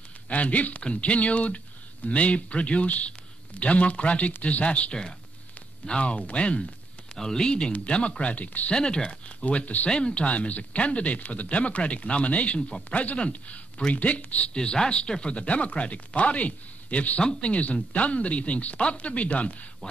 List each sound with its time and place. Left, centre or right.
0.3 s speech: left
7.2 s speech: centre; by 8.7 s left
8.7 s speech: left
9.4 s speech: left
9.8 s speech: left
10.3 s speech: left
14.5 s speech: left
17.2 s speech: left
17.5 s speech: left